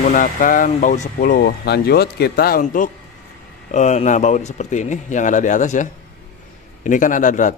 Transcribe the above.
Menggunakan baut 10. Lanjut kita untuk nah baut seperti ini yang ada di atas ya. Ini kan ada drat.